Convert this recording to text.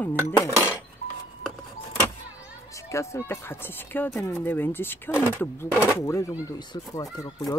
있는데 식혔을 때 같이 식혀야 되는데 왠지 식혀놓으면 또 묵어서 오래 정도 있을 것 같아갖고.